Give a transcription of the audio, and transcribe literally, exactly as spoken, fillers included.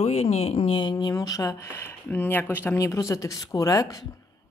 Nie, nie, nie muszę jakoś tam, nie brudzę tych skórek.